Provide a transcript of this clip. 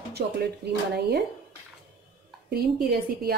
Chocolate cream बनाई है। Cream की रेसिपी।